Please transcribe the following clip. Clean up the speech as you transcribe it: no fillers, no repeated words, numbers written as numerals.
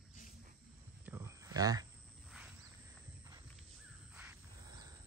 Tuh, ya.